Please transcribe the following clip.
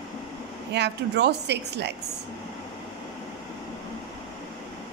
You have to draw 6 legs.